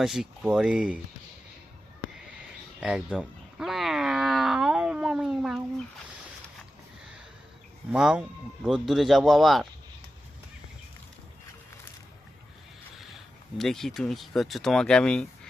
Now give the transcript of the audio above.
করে একদম। মাও, রোদ্দুরে যাবো আবার, দেখি তুমি কি করছো। তোমাকে আমি।